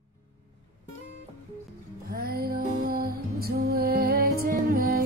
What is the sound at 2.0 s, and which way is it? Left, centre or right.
Music, right.